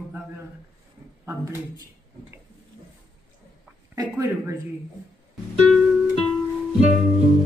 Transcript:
Fabrizio. E quello faceva.